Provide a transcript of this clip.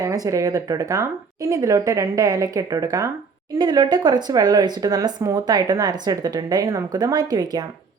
തേങ്ങ ചിരകിയത് ഇട്ട് കൊടുക്കാം. ഇനി ഇതിലോട്ട് 2 ഏലക്ക ഇട്ട് കൊടുക്കാം. ഇനി ഇതിലോട്ട് കുറച്ച് വെള്ളം ഒഴിച്ചിട്ട് നല്ല സ്മൂത്തായിട്ടൊന്ന് അരച്ചെടുത്തിട്ടുണ്ട്. ഇനി നമുക്കിത് മാറ്റി വയ്ക്കാം.